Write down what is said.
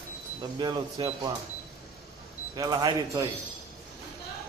દબેલું છે પણ પેલા હારી થઈ.